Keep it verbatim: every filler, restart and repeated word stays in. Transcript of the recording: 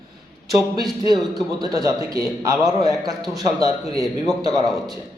চব্বিশ দিয়ে ঐক্যবদ্ধ একটা জাতিকে আবারও একাত্তর সাল দাঁড় করিয়ে বিভক্ত করা হচ্ছে।